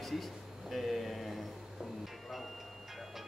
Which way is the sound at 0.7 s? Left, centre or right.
Centre.